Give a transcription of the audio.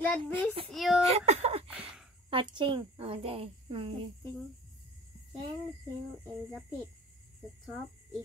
God bless you. Atching. Oh, day. Ken fell in the pit. The top is